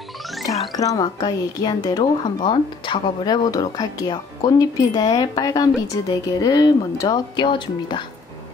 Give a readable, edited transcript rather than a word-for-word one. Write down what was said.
자, 그럼 아까 얘기한 대로 한번 작업을 해보도록 할게요. 꽃잎이 될 빨간 비즈 4개를 먼저 끼워줍니다.